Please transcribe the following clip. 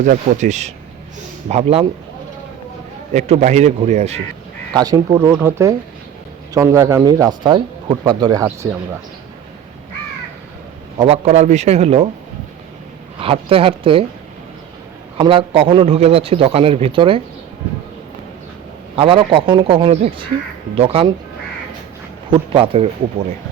2025 ভাবলাম একটু বাইরে ঘুরে আসি। কাশিমপুর রোড হতে চন্দ্রাগামী রাস্তায় ফুটপাত ধরে হাঁটছি আমরা। অবাক করার বিষয় হলো, হাঁটতে হাঁটতে আমরা কখনো ঢুকে যাচ্ছি দোকানের ভিতরে, আবারও কখনো কখনো দেখছি দোকান ফুটপাতের উপরে।